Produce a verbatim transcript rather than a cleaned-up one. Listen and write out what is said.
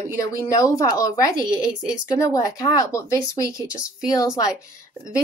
You know, we know that already. It's, it's gonna work out, but this week it just feels like this.